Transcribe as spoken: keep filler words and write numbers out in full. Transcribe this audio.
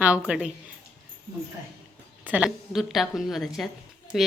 अवघड आहे. मग काय. चला, दूध टाकून घेऊ त्याच्यात.